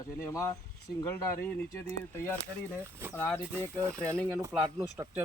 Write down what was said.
છે અને એમાં સિંગલ ડારી નીચેથી તૈયાર કરીને અને આ રીતે એક ટ્રેનિંગ એનું પ્લાન્ટનું સ્ટ્રક્ચર.